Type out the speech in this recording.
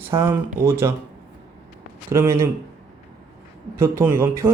3, 5죠. 그러면은 보통 이건 표.